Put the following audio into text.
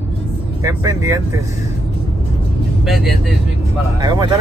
Estén pendientes. Pendientes, mi compa. Ahí vamos a estar.